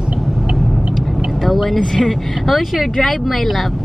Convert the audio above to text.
Natawa na siya. How's your drive, my love?